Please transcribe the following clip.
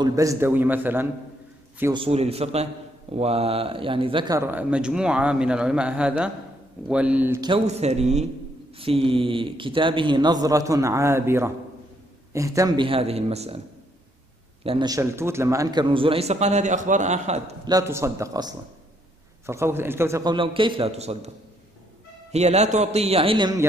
البزدوي مثلا في أصول الفقه، ويعني ذكر مجموعة من العلماء هذا. والكوثري في كتابه نظرة عابرة اهتم بهذه المسألة، لأن شلتوت لما أنكر نزول عيسى قال هذه أخبار آحاد لا تصدق أصلا. فالكوثري قال له كيف لا تصدق؟ هي لا تعطي علم.